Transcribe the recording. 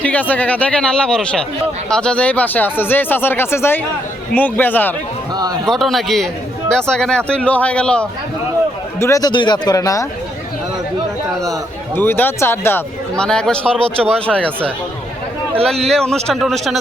ঠিক আছে কাকা, দেখেন আল্লাহ ভরসা। আচ্ছা, যে এই পাশে আছে, যে চাচার কাছে যাই মুখ বেজার, ঘটনা কি? বেচা কেন এতই লো হয়ে গেল? দূরে তো দুই দাঁত করে না, দুই দাঁত চার দাঁত, মানে একবার সর্বোচ্চ বয়স হয়ে গেছে। এলা নিলে অনুষ্ঠান টনুষ্ঠানে।